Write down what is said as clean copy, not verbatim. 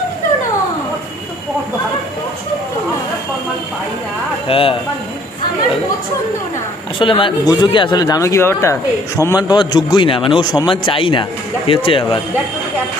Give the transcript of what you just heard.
হ্যাঁ। আসলে বোঝো কি, আসলে জানো কি ব্যাপারটা, সম্মান পাওয়ার যোগ্যই না, মানে ও সম্মান চাই না, এই হচ্ছে ব্যাপার।